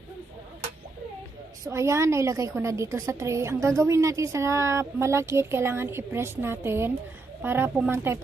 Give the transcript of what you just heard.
So, ayan, nailagay ko na dito sa tray. Ang gagawin natin sa malagkit, kailangan i-press natin para pumantay.